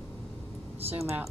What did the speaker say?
Zoom out.